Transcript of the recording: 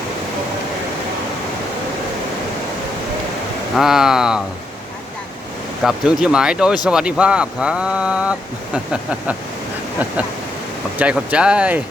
อ้าว กลับถึงที่หมายโดยสวัสดิภาพครับ ขอบใจ ขอบใจ.